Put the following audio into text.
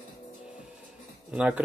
На